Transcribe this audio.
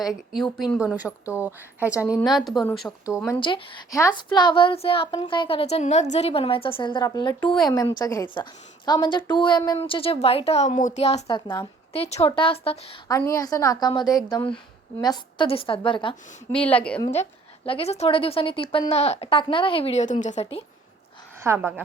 You pin बनवू शकतो, ह्याच्याने नथ बनवू शकतो. म्हणजे ह्याच फ्लावरचे आपण काय करायचं, नथ जरी बनवायचं असेल तर आपल्याला 2 mmचं घ्यायचं का, म्हणजे 2 mmचे जे व्हाईट मोती असतात ना, ते छोट्या असतात आणि असं नाकामध्ये एकदम मस्त दिसतात बरं का. मी म्हणजे लगेचच थोड्या दिवसांनी ती पण टाकणार आहे व्हिडिओ तुमच्यासाठी. हां बघा.